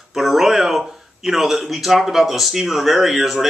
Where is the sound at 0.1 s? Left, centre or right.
Centre.